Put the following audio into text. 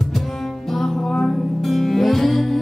My heart went.